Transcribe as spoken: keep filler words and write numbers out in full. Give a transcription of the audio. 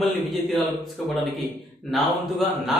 మిమ్మల్ని విజయ తీరాలకు తీసుకోవడానికి నా వంతుగా నా.